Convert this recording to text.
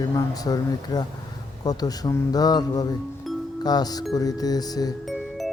নির্মাণ শ্রমিকরা কত সুন্দরভাবে কাজ করিতেছে।